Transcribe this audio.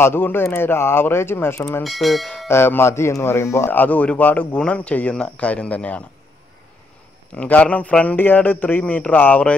അതുകൊണ്ട് തന്നെ ഒരു ആവറേജ് മെഷർമെൻറ്റ്സ് മതി എന്ന് പറയുമ്പോൾ അത് ഒരുപാട് ഗുണം ചെയ്യുന്ന കാര്യം തന്നെയാണ്. കാരണം front yard 3 metre average.